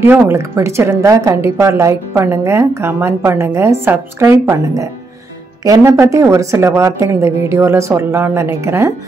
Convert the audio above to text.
Video உங்களுக்கு பிடிச்சிருந்தா கண்டிப்பாக லைக் பண்ணுங்கள், கமெண்ட் பண்ணுங்கள், சப்ஸ்கிரைப் பண்ணுங்கள். என்னை பற்றி ஒரு சில வார்த்தைகள் இந்த வீடியோவில் சொல்லலாம்னு நினைக்கிறேன்.